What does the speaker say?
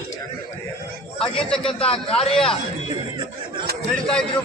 ಅಗಿತಕ್ಕಂಥ ಕಾರ್ಯ ನಡೀತಾ ಇದ್ರು.